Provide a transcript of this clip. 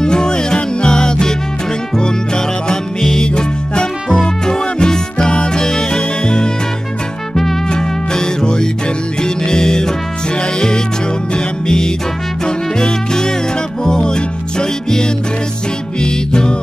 No era nadie, no encontraba amigos, tampoco amistades. Pero hoy que el dinero se ha hecho mi amigo, donde quiera voy, soy bien recibido.